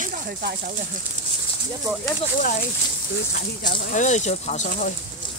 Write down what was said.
呢個係快手嘅，一個一幅好係，佢爬起上去。係咯，你仲要爬上去。